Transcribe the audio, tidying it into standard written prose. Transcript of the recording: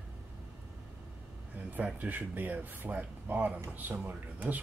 And in fact, this should be a flat bottom similar to this